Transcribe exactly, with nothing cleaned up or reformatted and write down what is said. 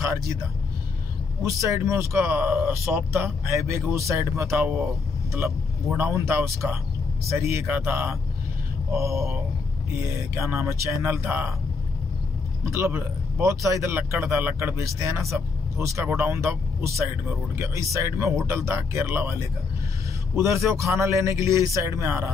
खारजी था, उस साइड में उसका शॉप था, हाईवे के उस साइड में था वो, मतलब गोडाउन था उसका, सरिये का था और ये क्या नाम है चैनल था, मतलब बहुत सा इधर लक्कड़ था, लक्कड़ बेचते हैं ना सब, तो उसका गोडाउन था उस साइड में रोड के। इस साइड में होटल था केरला वाले का। उधर से वो खाना लेने के लिए इस साइड में आ रहा।